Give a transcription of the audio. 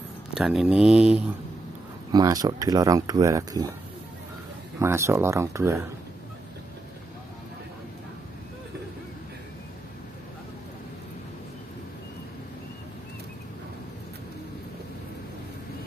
Dan ini masuk di lorong 2 lagi. Masuk lorong 2.